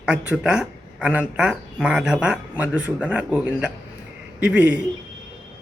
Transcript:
అచ్యుత, అనంత, మాధవ, మధుసూదన, గోవింద. ఇవి.